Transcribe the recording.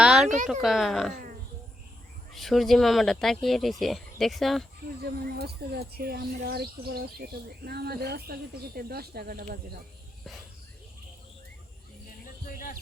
লাল টকটকা। সূর্য মামাটা তাকিয়ে রয়েছে, দেখছো? সূর্য মামা অস্ত যাচ্ছে, আমরা আরেকটু পরে অস্ত যাবো। না, আমাদের অস্ত যেতে যেতে 10 টাকাটা বাজে রাত।